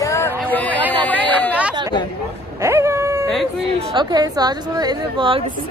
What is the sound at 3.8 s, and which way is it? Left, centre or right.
A woman's voice, centre.